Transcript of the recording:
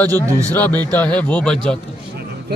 जो दूसरा बेटा है वो बच जाता है।